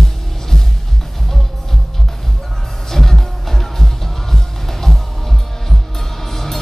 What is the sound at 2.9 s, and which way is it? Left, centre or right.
Music, centre.